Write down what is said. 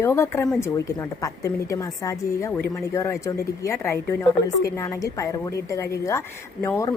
ഉപയോഗക്രമം ചോദിക്കുന്നുണ്ട്. 10 minute massage ചെയ്യുക, 1 മണിക്കൂർ വെച്ചുകൊണ്ടിരിക്കുക. Dry to normal skin ആണെങ്കിൽ പയറുപൊടി ഇട്ട് കഴുകുക.